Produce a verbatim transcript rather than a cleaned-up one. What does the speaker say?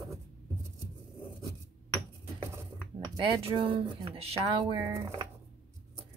In the bedroom, in the shower.